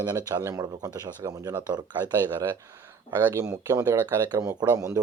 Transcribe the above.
ಚಾಲನೆ ಮಾಡಬೇಕು ಅಂತ ಶಾಸಕ ಮಂಜುನಾಥ್ ಅವರು ಕಾಯ್ತಾ ಇದ್ದಾರೆ. ಹಾಗಾಗಿ ಮುಖ್ಯಮಂತ್ರಿಗಳ ಕಾರ್ಯಕ್ರಮ ಕೂಡ ಮುಂದೂಡ.